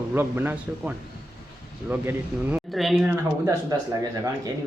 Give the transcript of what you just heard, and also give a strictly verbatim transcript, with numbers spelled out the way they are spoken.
Vlog બનાવશે કોણ? Vlog એડિટનું મિત્રો, એની વિના ઉદાસ ઉદાસ લાગે છે, કારણ કે એની.